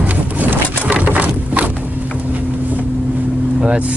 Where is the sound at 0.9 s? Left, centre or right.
Right.